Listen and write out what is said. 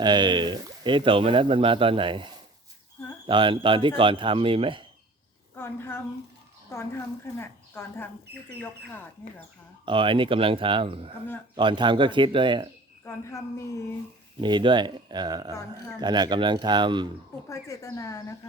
เออ เอ๊ะโสมนัสมันมาตอนไหน ฮะ ตอนที่ก่อนทำมีไหม ก่อนทำขณะก่อนทำที่จะยกถาดนี่เหรอคะ อ๋ออันนี้กำลังทำ กำลัง ก่อนทำก็คิดด้วย ก่อนทำมี มีด้วย ก่อนทำ ขณะกำลังทำ ปุพพเจตนานะคะ